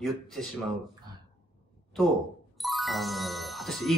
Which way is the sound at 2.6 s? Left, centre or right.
Centre.